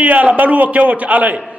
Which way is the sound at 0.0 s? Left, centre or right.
Right.